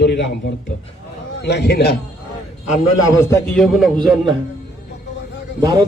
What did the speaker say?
ধরি রাখন ফরতো। নাকি না? আর নইলে অবস্থা কি অইবো না বুঝন না? ভারত।